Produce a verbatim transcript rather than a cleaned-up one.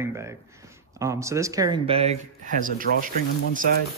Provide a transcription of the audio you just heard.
Bag. Um, so this carrying bag has a drawstring on one side.